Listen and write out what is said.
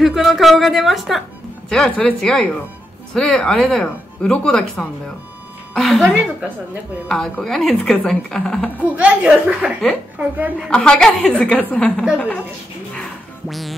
服の顔が出ました。違う、それ違うよ。それあれだよ、鱗滝さんだよ。小金塚さんね、これは。あ、小金塚さんか。小金じゃない。え？鋼。あ、鋼塚さん。多分ね。